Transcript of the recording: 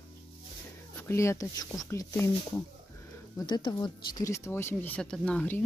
В клеточку, в клетинку. Вот это вот 481 гривна.